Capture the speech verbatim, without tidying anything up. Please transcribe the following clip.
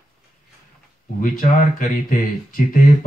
विचार करीते चिते.